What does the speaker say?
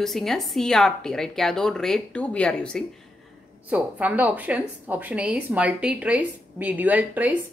Using a CRT, right? Cathode ray tube we are using. So from the options, option A is multi-trace, B dual trace,